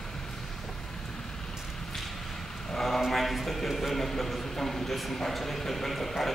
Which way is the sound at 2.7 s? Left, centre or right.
Centre.